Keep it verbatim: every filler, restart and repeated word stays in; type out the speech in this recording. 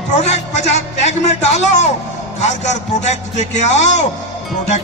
Product बाजार bag में डालो, घर घर प्रोडक्ट देके आओ, प्रोडक्ट।